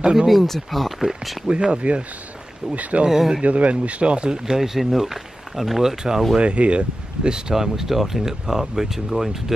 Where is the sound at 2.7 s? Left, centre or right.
Right.